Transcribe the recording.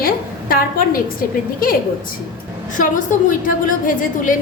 তারপর নেক্সট স্টেপের দিকে এগোচ্ছি। সমস্ত মুইঠাগুলো ভেজে তুলে।